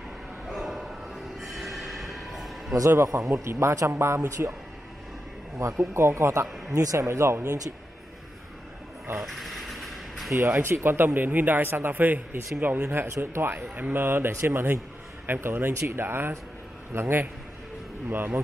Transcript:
Nó rơi vào khoảng 1 tỷ 330 triệu và cũng có quà tặng như xe máy dầu như anh chị. Thì anh chị quan tâm đến Hyundai Santa Fe thì xin vòng liên hệ số điện thoại em để trên màn hình. Em cảm ơn anh chị đã lắng nghe và mong.